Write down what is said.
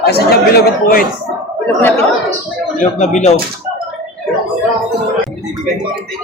Kasi dyan bilog ang puwet. Bilog na bilog. Bilog na bilog.